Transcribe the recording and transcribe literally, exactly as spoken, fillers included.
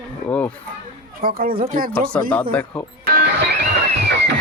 ও সকালে কি ফর্সা দাঁত দেখো।